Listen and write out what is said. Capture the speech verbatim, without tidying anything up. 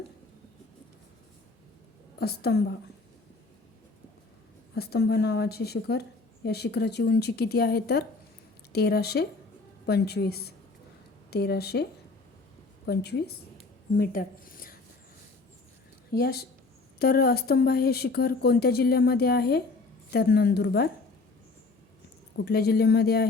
अस्तंभा अस्तंभा नावाचे शिखर. या शिखराची उंची किती आहे? तर तेराशे पंचवीस तेराशे पंचवीस मीटर. या तर अस्तंभा हे शिखर कोणत्या जिल्ह्यामध्ये आहे? तर नंदुरबार. कुठल्या जिल्ह्यामध्ये आहे?